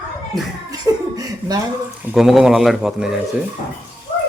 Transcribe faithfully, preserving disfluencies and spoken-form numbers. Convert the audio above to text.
గుమగుమలు అల్లాడిపోతున్నాయి Jhansi.